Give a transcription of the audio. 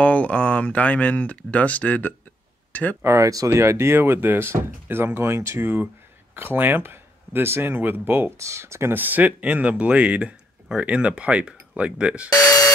Diamond dusted tip. All right, so the idea with this is I'm going to clamp this in with bolts. It's gonna sit in the blade or in the pipe like this.